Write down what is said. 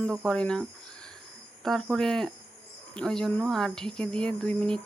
করে না। তারপরে ওই জন্য আর ঢেকে দিয়ে 2 মিনিট।